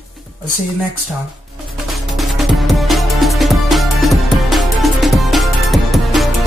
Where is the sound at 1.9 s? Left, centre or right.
Centre.